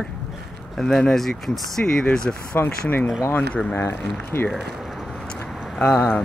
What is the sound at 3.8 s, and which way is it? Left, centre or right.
Speech, left.